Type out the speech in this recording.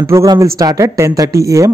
Program will start at 10:30 AM.